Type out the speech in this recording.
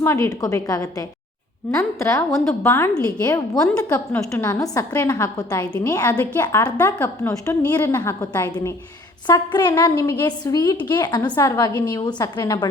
ಮಾಡಿ ಇಟ್ಕೋಬೇಕಾಗತ್ತೆ. ನಂತರ ಒಂದು ಬಾಣಲಿಗೆ 1 ಕಪ್ನಷ್ಟು ನಾನು ಸಕ್ಕರೆನ ಹಾಕೋತಾ ಇದ್ದೀನಿ. ಅದಕ್ಕೆ ಅರ್ಧ ಕಪ್ನಷ್ಟು ನೀರನ್ನು ಹಾಕೋತಾ ಇದ್ದೀನಿ. ಸಕ್ಕರೆನ ನಿಮಗೆ ಸ್ವೀಟ್ಗೆ ಅನುಸಾರವಾಗಿ ನೀವು ಸಕ್ಕರೆನ.